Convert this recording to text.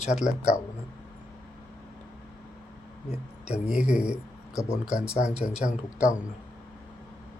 ชัดและเก่านะ เนี่ยอย่างนี้คือกระบวนการสร้างเชิงช่างถูกต้องนะ